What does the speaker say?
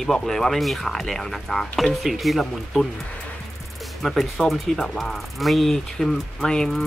บอกเลยว่าไม่มีขายแล้วนะจ๊ะเป็นสีที่ละมุนตุ้น มันเป็นส้มที่แบบว่าไม่เข้มไม่